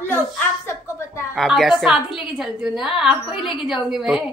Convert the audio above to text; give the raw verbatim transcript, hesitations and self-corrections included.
लोग आप सबको पता। आपको आप गैस कर साथ ही लेके चलती हूँ ना, आपको ही लेके जाऊंगी मैं।